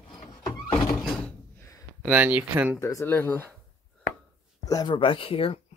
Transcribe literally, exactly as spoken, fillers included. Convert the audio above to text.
And then you can, there's a little lever back here.